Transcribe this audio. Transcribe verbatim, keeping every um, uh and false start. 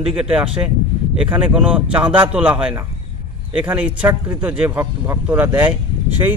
সিন্ডিকেটে আসে। এখানে কোনো চাঁদা তোলা হয় না, এখানে ইচ্ছাকৃত যে ভক্তরা দেয় সেই।